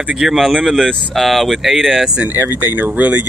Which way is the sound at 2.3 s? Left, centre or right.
Right.